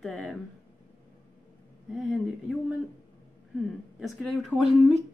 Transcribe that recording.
Det händer ju. Jo men jag skulle ha gjort hålen mycket.